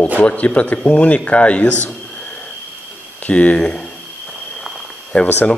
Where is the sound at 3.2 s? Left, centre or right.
Left.